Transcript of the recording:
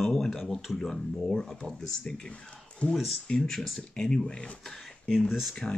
And I want to learn more about this thinking. Who is interested anyway in this kind